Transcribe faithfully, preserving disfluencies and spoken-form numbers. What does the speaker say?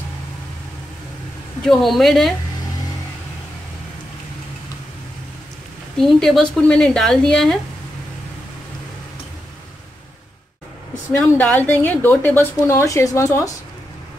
जो होममेड है। तीन टेबलस्पून मैंने डाल दिया है। इसमें हम डाल देंगे दो टेबलस्पून और शेजवान सॉस।